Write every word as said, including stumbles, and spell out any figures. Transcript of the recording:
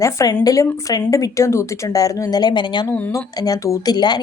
ഫ്രണ്ടിലും ഫ്രണ്ട് മുറ്റവും തൂത്തിട്ടുണ്ടായിരുന്നു. ഇന്നലെ മെനഞ്ഞാന്നും ഒന്നും ഞാൻ തൂത്തില്ല.